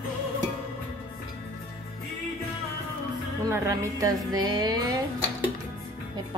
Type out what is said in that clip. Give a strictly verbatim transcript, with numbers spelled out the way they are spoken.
Unas ramitas de